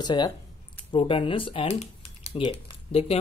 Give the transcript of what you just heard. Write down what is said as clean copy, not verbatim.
यार protagonist and ये देखते हैं।